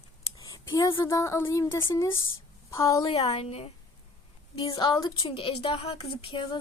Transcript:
Piyasadan alayım deseniz pahalı yani. Biz aldık çünkü Ejderha Kızı.